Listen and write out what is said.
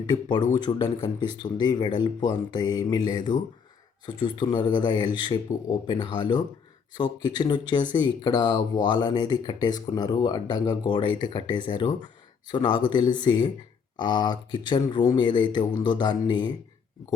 ఇంటి పొడవు చూడడానికి కనిపిస్తుంది, వెడల్పు అంత ఏమీ లేదు. సో చూస్తున్నారు కదా, L shape open hall. So kitchen వచ్చేసి ఇక్కడ వాల్ అనేది కట్టేసుకున్నారు, అడ్డంగా గోడ అయితే కట్టేశారు. సో నాకు తెలిసి ఆ కిచెన్ రూమ్ ఏదైతే ఉందో దాన్ని.